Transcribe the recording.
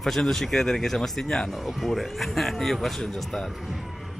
Facendoci credere che siamo a Stignano, oppure io qua ci sono già stato.